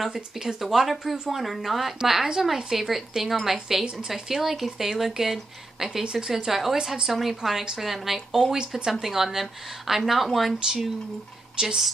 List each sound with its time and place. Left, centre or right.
0.1 s speech: centre
0.6 s speech: centre
8.5 s speech: right
9.0 s speech: centre
11.6 s speech: centre